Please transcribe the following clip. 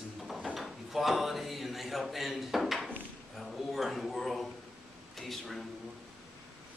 And equality, and they help end war in the world, peace around the world.